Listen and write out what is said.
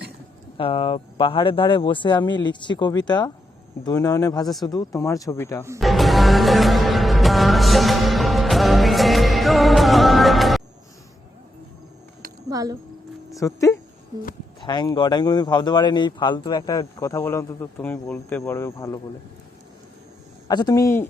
পাহাড়ের ধারে বসে আমি লিখছি কবিতা, দুই নয়নে ভাসে শুধু তোমার ছবিটা। ভালো। সত্যি? Thank god, আমি কোনোদিন ভাবতে পারিনি এই ফালতু একটা কথা বলে অন্তত তুমি বলতে পারবে ভালো বলে। আচ্ছা, তুমি।